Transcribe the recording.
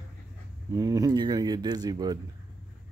You're gonna get dizzy, bud.